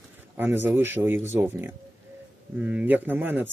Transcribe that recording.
а не залишили їх зовні. Як на мене,